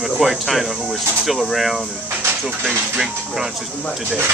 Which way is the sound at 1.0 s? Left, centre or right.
Right.